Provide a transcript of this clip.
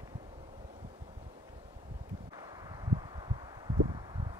(no speech)